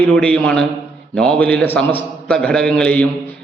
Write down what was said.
യിലൂടെയുമാണ് നോവലിലെ സമസ്ത ഘടകങ്ങളെയും.